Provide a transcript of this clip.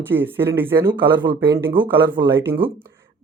Ceiling design, colourful painting, colourful lighting.